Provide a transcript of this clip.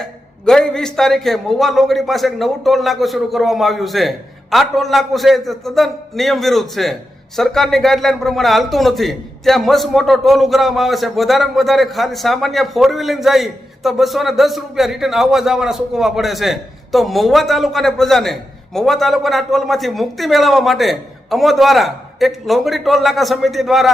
ગઈ 20 તારીખે મહુવા લોંગડી પાસે એક નવું ટોલ નાકું શરૂ કરવામાં આવ્યું છે. આ ટોલ નાકું છે તે તદ્દન નિયમ વિરુદ્ધ છે, સરકારની ગાઈડલાઈન પ્રમાણે હાલતું નથી. ત્યાં મસ્ત મોટો ટોલ ઉઘરાવવામાં આવે છે. વધારેમાં વધારે ખાલી સામાન્ય ફોર વ્હીલિંગ જાય તો 210 રૂપિયા રિટર્ન આવવા જવાના ચૂકવવા પડે છે. તો મહુવા તાલુકાની પ્રજાને મહુવા તાલુકાના ટોલમાંથી મુક્તિ મેળવવા માટે અમો દ્વારા એક લોંગડી ટોલ નાકા સમિતિ દ્વારા.